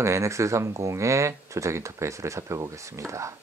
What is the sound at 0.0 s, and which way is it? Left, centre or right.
Speech, right.